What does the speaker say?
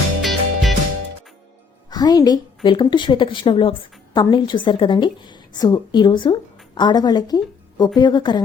Hi అండి, welcome to Shwetakrishna vlogs. Thumbnail చూశారు కదండి. సో ఈరోజు ఆడవాళ్ళకి ఉపయోగకరంగా.